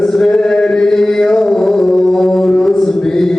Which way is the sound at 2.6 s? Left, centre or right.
Centre.